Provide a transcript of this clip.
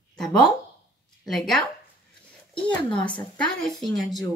Tá bom? Legal? E a nossa tarefinha de